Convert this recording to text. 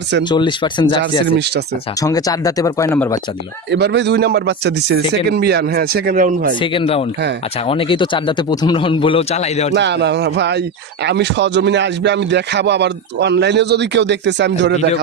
40% jersey আছে। জার্সির mixed আছে। আচ্ছা, সঙ্গে চার দাঁতে এবার কয় নাম্বার বাচ্চা দিল? এবার ভাই 2 নাম্বার বাচ্চা দিছে, সেকেন্ড বিয়ান। হ্যাঁ, সেকেন্ড রাউন্ড ভাই। Second round. হ্যাঁ। আচ্ছা, অনেকেই তো চার দাঁতে প্রথম রাউন্ড বলেও চালাই দেওয়ার। না না না ভাই, আমি সজমিনে আসবে, আমি দেখাবো। আবার অনলাইনে যদি কেউ দেখতেছে আমি ধরে দেখাবো।